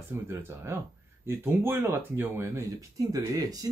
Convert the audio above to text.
말씀을 드렸잖아요. 이 동보일러 같은 경우에는 이제 피팅들이